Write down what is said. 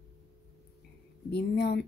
밑면.